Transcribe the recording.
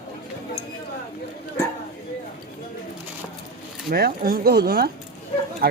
Báiya, unuko hodo na?